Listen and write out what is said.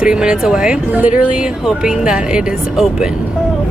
3 minutes away. Literally hoping that it is open.